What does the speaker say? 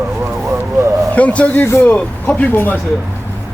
형 저기 그 커피 뭐 마셔요?